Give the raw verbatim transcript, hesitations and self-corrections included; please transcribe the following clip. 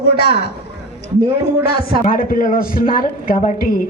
కూడా మేము కూడా ఆడపిల్లలు వస్తున్నారు కాబట్టి.